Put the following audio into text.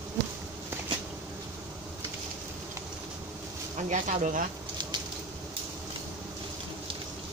Anh ra sao được hả?